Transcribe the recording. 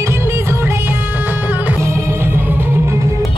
చూడయ్యా.